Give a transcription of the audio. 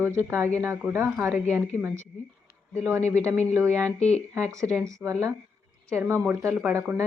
రోజు తాగినా కూడా ఆరోగ్యానికి మంచిది. ఇందులోని విటమిన్లు, యాంటీ ఆక్సిడెంట్స్ వల్ల చర్మం ముడతలు పడకుండా.